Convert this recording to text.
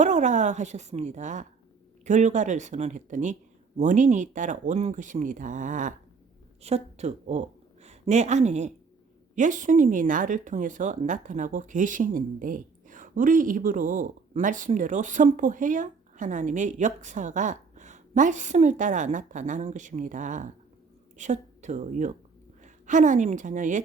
걸어라 하셨습니다. 결과를 선언했더니 원인이 따라온 것입니다. 쇼트 5. 내 안에 예수님이 나를 통해서 나타나고 계시는데 우리 입으로 말씀대로 선포해야 하나님의 역사가 말씀을 따라 나타나는 것입니다. 쇼트 6. 하나님 자녀의